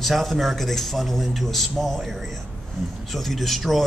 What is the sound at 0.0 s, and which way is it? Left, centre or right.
Speech, centre.